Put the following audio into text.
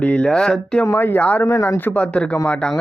முடியல. சத்தியமா யாருமே நினச்சி பார்த்துருக்க மாட்டாங்க.